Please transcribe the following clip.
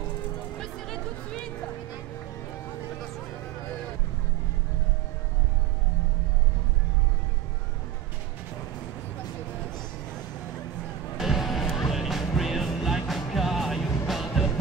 Resserrez tout de suite.